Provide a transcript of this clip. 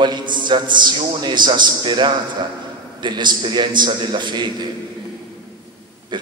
Ritualizzazione esasperata dell'esperienza della fede.